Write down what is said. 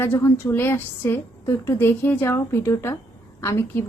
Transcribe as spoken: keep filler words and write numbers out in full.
যখন চলে আসছে তো একটু দেখেই যাও ভিডিওটা, আমি কি।